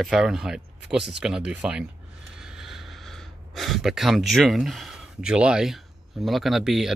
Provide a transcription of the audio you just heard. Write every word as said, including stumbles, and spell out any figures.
Fahrenheit. Of course it's gonna do fine. But come June, July, I'm not gonna be at